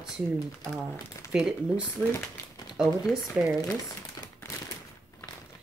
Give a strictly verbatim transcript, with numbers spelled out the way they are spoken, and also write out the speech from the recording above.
To uh, fit it loosely over the asparagus.